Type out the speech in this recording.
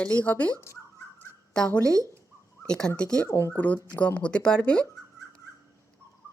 হবে, তাহলেই এখান থেকে অঙ্কুরোদ্গম হতে পারবে।